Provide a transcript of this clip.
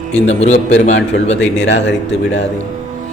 இந்த முருகப்பெருமான் சொல்வதை நிராகரித்து விடாதே.